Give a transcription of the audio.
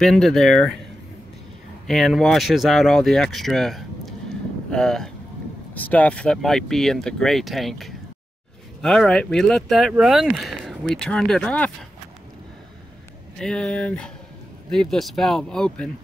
Into there and washes out all the extra stuff that might be in the gray tank. All right, we let that run. We turned it off and leave this valve open.